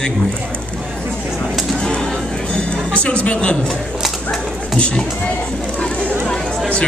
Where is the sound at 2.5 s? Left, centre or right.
Left.